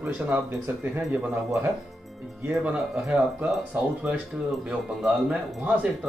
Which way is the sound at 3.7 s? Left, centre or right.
Centre.